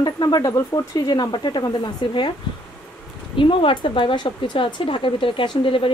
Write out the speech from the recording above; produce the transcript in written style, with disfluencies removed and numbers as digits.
Contact number 443 যে নাম্বারটা, এটা আমাদের নাসির ভাইয়া। ইমো, হোয়াটসঅ্যাপ, ভাইবার সব কিছু আছে। ঢাকার ভিতরে cash on delivery.